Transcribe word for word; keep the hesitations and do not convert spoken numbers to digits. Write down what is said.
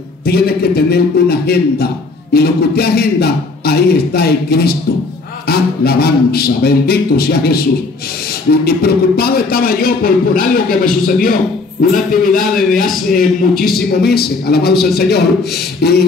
Tiene que tener una agenda. Y lo que usted agenda, ahí está el Cristo. Alabanza, bendito sea Jesús. Y, y preocupado estaba yo por, por algo que me sucedió, una actividad desde hace muchísimos meses, alabado sea el Señor. Y